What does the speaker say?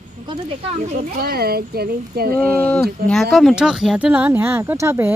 Có tôi để con thì nè. Nhà có một trò khía tôi là nè, có trò bể.